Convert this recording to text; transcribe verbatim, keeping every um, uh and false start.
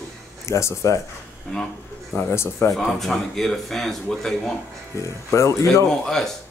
That's a fact. You know? No, that's a fact. So I'm trying to get the fans what they want. Yeah. But you know, they want us.